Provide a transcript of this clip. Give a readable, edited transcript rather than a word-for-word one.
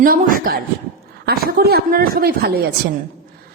নমস্কার, আশা করি আপনারা সবাই ভালোই আছেন।